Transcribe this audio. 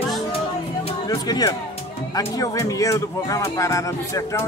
Meus queridos, aqui é o Vimieiro do programa Parada do Sertão.